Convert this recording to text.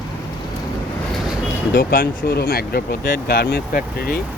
দোকান, showroom, agro project, garments factory.